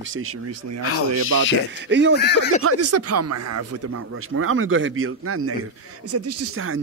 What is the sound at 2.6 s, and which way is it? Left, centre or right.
A man's voice, right.